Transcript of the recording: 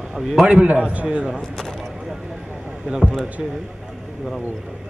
अब ये Body builders. अच्छे है ज़रा, ये लोग थोड़े अच्छे हैं ज़रा वो।